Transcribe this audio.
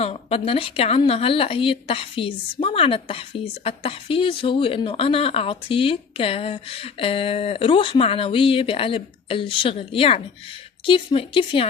بدنا نحكي عنها هلأ هي التحفيز. ما معنى التحفيز؟ التحفيز هو إنه أنا أعطيك روح معنوية بقلب الشغل. يعني كيف يعني؟